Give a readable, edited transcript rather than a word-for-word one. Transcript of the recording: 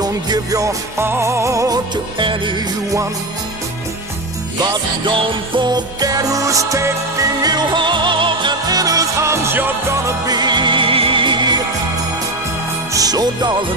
Don't give your heart to anyone. But don't forget who's taking you home and in his arms you're gonna be. So darling.